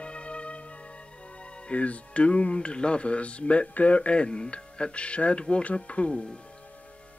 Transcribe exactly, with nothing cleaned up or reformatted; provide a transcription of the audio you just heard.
His doomed lovers met their end at Shadwater Pool.